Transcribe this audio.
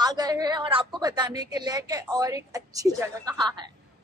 आ गए हैं और आपको बताने के लिए कि और एक अच्छी जगह कहाँ है।